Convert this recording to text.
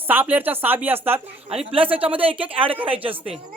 सहा प्लेअरच्या सहा बी असतात आणि प्लस याच्यामध्ये एक एक ॲड करायची असते.